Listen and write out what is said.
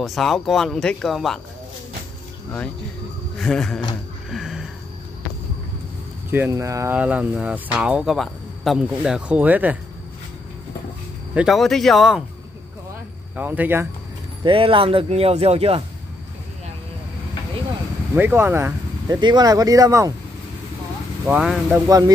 Sáo con cũng thích các bạn. Đấy. Chuyên làm sáo các bạn, tầm cũng để khô hết rồi. Thế cháu có thích diều không? Có. Cháu cũng thích á. Thế làm được nhiều diều chưa? Làm mấy con. Mấy con à? Thế tí con này có đi đâm không? Có. Có, đâm con.